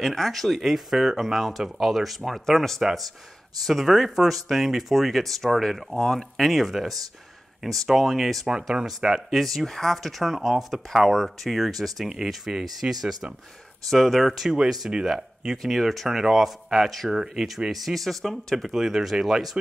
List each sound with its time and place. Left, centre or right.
0.0 s speech: centre
12.1 s speech: centre
13.8 s speech: centre
17.6 s speech: centre
18.7 s speech: centre